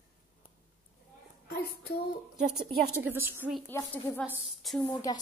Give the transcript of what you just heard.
I told. You have to give us three. You have to give us two more guesses.